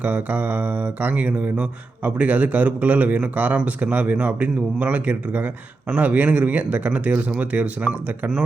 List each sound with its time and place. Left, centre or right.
0.0 s speech: right